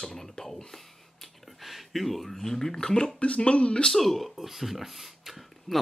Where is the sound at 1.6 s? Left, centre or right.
Centre; by 3.1 s left.